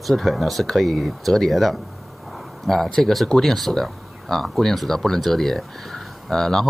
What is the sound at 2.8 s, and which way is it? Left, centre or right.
Speech, centre.